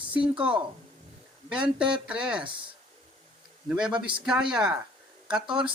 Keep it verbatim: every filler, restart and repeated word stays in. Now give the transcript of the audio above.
five, twenty-three. Nueva Vizcaya, fourteen.